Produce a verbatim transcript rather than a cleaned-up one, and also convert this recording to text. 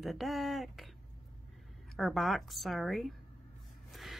The deck, or box, sorry.